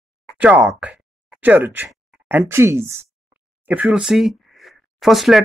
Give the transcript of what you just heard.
chalk, church and cheese. If you'll see, first letter.